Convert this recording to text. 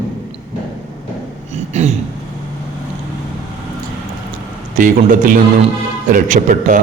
തീകുണ്ടത്തിൽ നിന്നും രക്ഷപ്പെട്ട